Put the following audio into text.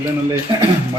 ಜಿಲ್ಲೆನಲ್ಲಿ.